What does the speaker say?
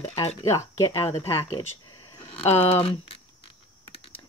Get out of the package.